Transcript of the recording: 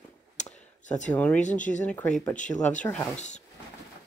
So that's the only reason she's in a crate, but she loves her house.